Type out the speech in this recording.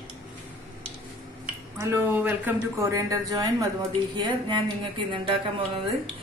Hello, welcome to Coriander Joint. Madhumathi here. ഞാൻ നിങ്ങൾക്ക് ഇന്ന് ഉണ്ടാക്കാൻ പോകുന്നത്